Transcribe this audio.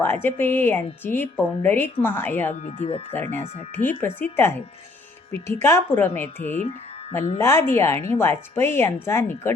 वाजपेयी यांची पौंडरिक महायाग विधिवत करण्यासाठी प्रसिद्ध आहेत. पीठिकापुरम येथील मल्लादी आणि वाजपेयी यांचा निकट.